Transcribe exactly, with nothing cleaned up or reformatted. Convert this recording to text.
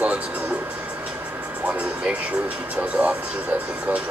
Guns in the whip. Wanted to make sure he tells the officers that the guns.